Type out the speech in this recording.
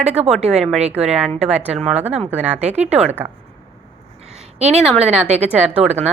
കടുക് പൊട്ടി വരുമ്പോഴേക്കും ഒരു 2 വറ്റൽമുളക് നമുക്കിതിനകത്തേക്ക് ഇട്ട് കൊടുക്കാം. ഇനി നമ്മളിതിനകത്തേക്ക് ചേർത്ത് കൊടുക്കുന്നത്